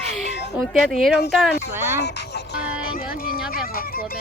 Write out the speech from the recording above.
Mus tiag tus zoo nkauj.